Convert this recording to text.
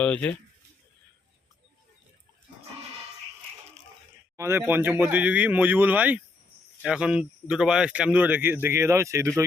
হয়েছে। আমাদের পঞ্চম প্রতিযোগী মজিবুল ভাই এখন দুটো ভাই স্ট্যাম্প দুটো দেখিয়ে দাও, সেই দুটো।